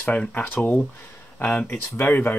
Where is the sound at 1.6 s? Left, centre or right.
Left.